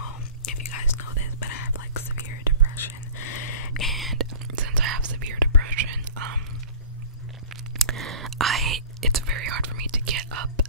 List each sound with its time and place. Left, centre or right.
0.0 s whispering: left
4.1 s whispering: right
7.9 s whispering: right